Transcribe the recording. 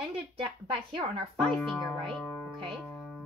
Ended back here on our 5 finger, right? Okay.